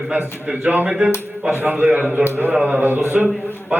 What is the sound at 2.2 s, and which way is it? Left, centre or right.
Speech, right.